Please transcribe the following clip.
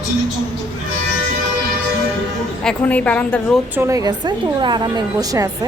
এখন এই বারান্দার রোদ চলে গেছে, তো ওরা আরামে বসে আছে।